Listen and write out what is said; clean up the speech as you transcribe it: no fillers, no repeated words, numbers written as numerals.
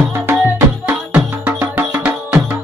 (no speech)